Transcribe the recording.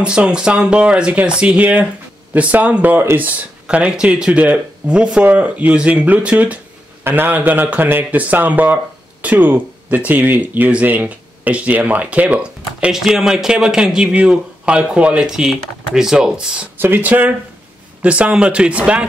Samsung soundbar, as you can see here. The soundbar is connected to the woofer using Bluetooth, and now I'm gonna connect the soundbar to the TV using HDMI cable. HDMI cable can give you high quality results. So we turn the soundbar to its back.